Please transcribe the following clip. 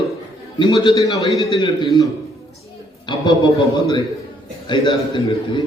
ನಿಮ್ಮ ಜೊತೆಗೆ ನಾವು 5 ತಿಂಗಳು ಇರ್ತೀವಿ. ಇನ್ನು ಹಬ್ಬ ಅಂದರೆ 5-6 ತಿಂಗಳು ಇರ್ತೀವಿ.